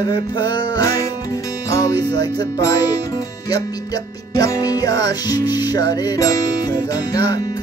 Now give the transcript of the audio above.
Never polite, always like to bite. Yuppie duppy duppy, shut it up because I'm not.